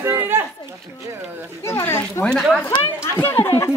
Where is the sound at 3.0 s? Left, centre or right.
Left.